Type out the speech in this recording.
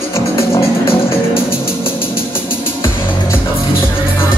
Auf den Stern.